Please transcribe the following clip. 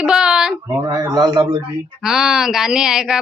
बंद. हो ना, लाल दाबलं की. हा, गाणे ऐका.